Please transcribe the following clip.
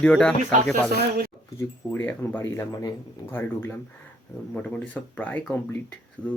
ভিডিওটা কালকে পাবে। কিছু করে এখন বাড়ি এলাম, মানে ঘরে ঢুকলাম। মোটামুটি সব প্রায় কমপ্লিট, শুধু।